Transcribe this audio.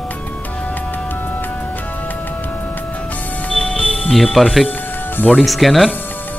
ये perfect body scanner.